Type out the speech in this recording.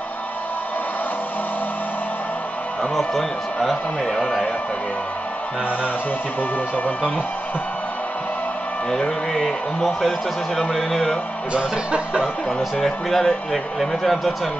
Vamos, coño. Ahora está media hora, hasta que... Nada, nada, somos tipos duros, aguantamos. Mira, yo creo que un monje de estos es el hombre de negro y cuando se descuida le mete la antorcha.